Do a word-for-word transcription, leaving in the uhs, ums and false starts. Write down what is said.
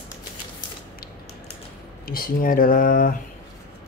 Isinya adalah.